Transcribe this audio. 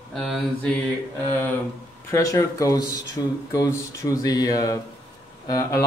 The pressure goes to the.